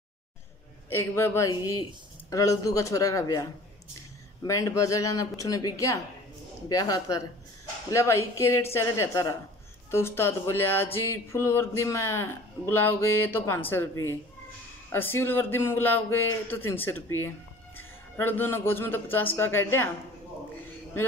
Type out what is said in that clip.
एक बार भाई रलदू का छोरा का ब्याह, बैंड बाजा आळा नै पूछणे बिक गया ब्याह खातर। बोल्या, "भाई, के रेट चल रहा थारा?" तो उस्ताद बोल्या, "जी, फुल वर्दी में बुलाओगे तो 500 रुपये और सिविल वर्दी में बुलाओगे तो 300 रुपये।" रलदू ने गोज में तै 50 का काढ़्या।